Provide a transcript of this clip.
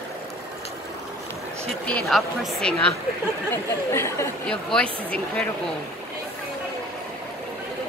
Should be an opera singer. Your voice is incredible.